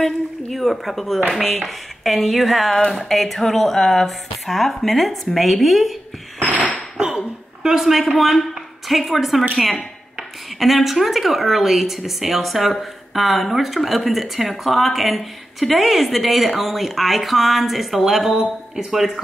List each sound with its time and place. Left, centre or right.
0.0 s speech: centre
6.5 s a sound: left
7.0 s speech: centre